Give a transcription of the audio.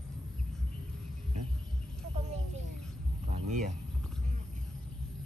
Hah? Wangi ya?